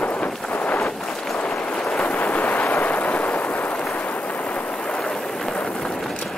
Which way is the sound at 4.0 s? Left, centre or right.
Left.